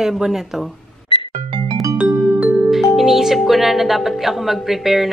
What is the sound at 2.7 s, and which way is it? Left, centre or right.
A woman's voice, centre.